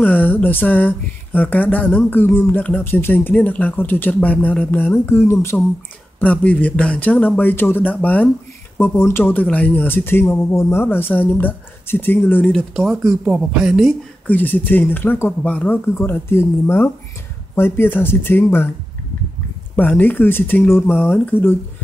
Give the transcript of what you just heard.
ដោយសារការដាក់ហ្នឹងគឺមានលក្ខណៈផ្សេងផ្សេងគ្នាអ្នកខ្លះគាត់ចូលចិត្តបែបណាបែបណាហ្នឹងគឺខ្ញុំសូមប្រាប់ពីរបៀបដាក់អញ្ចឹងដើម្បីចូលទៅដាក់បានបងប្អូនចូលទៅកន្លែង setting របស់បងប្អូនមកដោយសារខ្ញុំដាក់ setting នៅលើនេះដោយផ្ទាល់គឺពណ៌ប្រផេះនេះគឺជា setting អ្នកខ្លះគាត់ពិបាករកគឺគាត់អាចទាញវាមកវាយពាក្យថា setting បាទបាទនេះគឺ setting load មកគឺដូច។